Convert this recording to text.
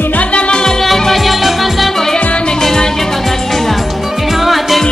Nodda Mamadou Alpha Diallo Fantan ko yonande ngelaje ka galle laamu e Hawa.